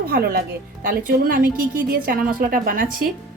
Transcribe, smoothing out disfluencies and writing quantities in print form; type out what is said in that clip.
ভালো লাগে। তাহলে চলুন আমি কি কি দিয়ে চানা মশলাটা বানাচ্ছি।